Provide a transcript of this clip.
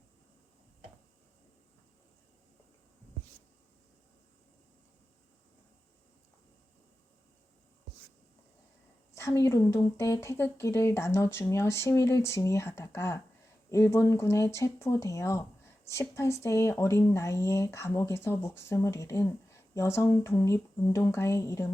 3.1운동 때 태극기를 나눠주며 시위를 지휘하다가 일본군에 체포되어 18세의 어린 나이에 감옥에서 목숨을 잃은 여성 독립운동가의 이름은?